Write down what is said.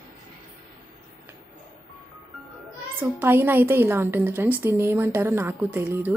So పైన అయితే ఇలా ఉంటుంది ఫ్రెండ్స్. దీన్ని ఏమంటారో నాకు తెలీదు.